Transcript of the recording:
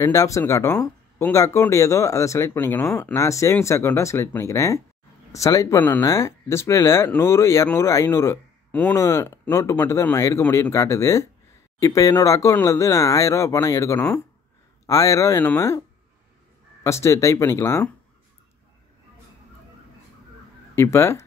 ரெண்டு ஆப்ஷன் காட்டும். உங்கள் அக்கௌண்ட் ஏதோ அதை செலக்ட் பண்ணிக்கணும். நான் சேவிங்ஸ் அக்கௌண்ட்டாக செலக்ட் பண்ணிக்கிறேன். செலக்ட் பண்ணோன்னே டிஸ்பிளேயில் 100, 200, 500 3 நோட்டு மட்டும் தான் நம்ம எடுக்க முடியும்னு காட்டுது. இப்போ என்னோடய அக்கௌண்ட்லேருந்து நான் 1000 ரூபா பணம் எடுக்கணும். 1000 ரூபா நம்ம ஃபஸ்ட்டு டைப் பண்ணிக்கலாம். இப்போ